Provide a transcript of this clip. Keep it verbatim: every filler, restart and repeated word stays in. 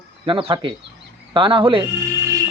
যেন থাকে, তা না হলে।